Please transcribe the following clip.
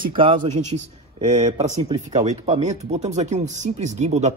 Nesse caso, a gente, para simplificar o equipamento, botamos aqui um simples gimbal da